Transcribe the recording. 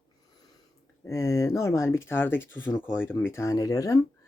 Normal miktardaki tuzunu koydum bir tanelerim.